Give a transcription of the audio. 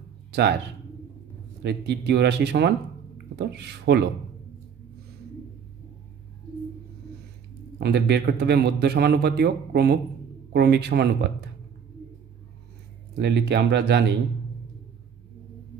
4। তাহলে তৃতীয় রাশি সমান কত? 16। আমাদের বের করতে হবে মধ্য সমানুপাতি ও ক্রমিক সমানুপাত। তাহলে লিখে আমরা জানি।